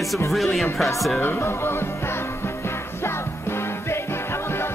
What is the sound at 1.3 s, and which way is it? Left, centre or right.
Music, left.